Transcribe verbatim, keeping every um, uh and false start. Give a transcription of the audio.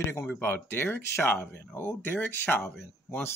They're gonna be about Derek Chauvin. Oh, Derek Chauvin wants.